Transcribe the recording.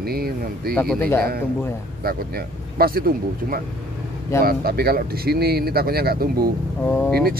Ini nanti takutnya nggak tumbuh ya? Takutnya pasti tumbuh, cuma yang, wah, tapi kalau di sini ini takutnya nggak tumbuh. Oh. Ini.